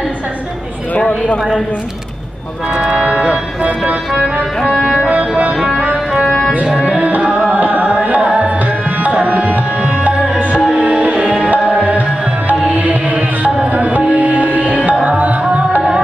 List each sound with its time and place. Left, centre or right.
0.9 s a sound: left
2.7 s speech: right
4.7 s music: centre
7.0 s tabla: right
7.5 s carnatic music: right
9.1 s tabla: right
10.8 s music: right
11.7 s tabla: right
12.4 s music: right
15.0 s tabla: right